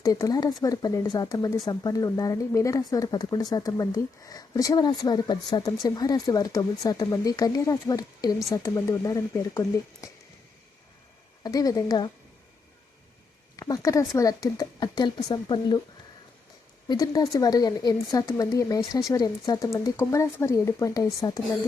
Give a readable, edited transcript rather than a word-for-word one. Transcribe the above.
తులారాశి వారు 12% మంది సంపన్నులు ఉన్నారని, మీనరాశి వారు 11% మంది, వృషభ రాశి వారు 10%, సింహరాశి వారు 9% మంది, కన్యారాశి వారు 8% మంది ఉన్నారని పేర్కొంది. అదేవిధంగా మకర రాశి వారు అత్యల్ప సంపన్నులు. మిథున రాశి వారు 8% మంది, మేషరాశి వారు 8% మంది, కుంభరాశి వారు 7.5% మంది.